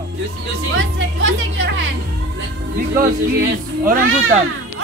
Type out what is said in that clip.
You see? Washing your hand. Because he's orangutan.